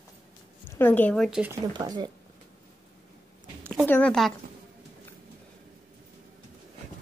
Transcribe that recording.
Okay, we're just gonna pause it. Okay, we're back.